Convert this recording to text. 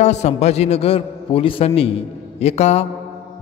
संभाजीनगर पोलिसांनी एका.